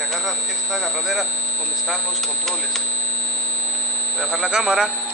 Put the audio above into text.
Agarra esta agarradera donde están los controles. Voy a bajar la cámara.